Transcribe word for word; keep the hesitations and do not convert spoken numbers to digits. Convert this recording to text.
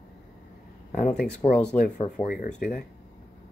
I don't think squirrels live for four years, do they?